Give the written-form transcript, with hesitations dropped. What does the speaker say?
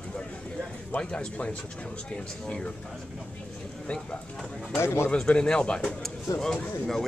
Why you guys playing such close games here? Think about it. Every one of them's been a nail biter. Well, you know,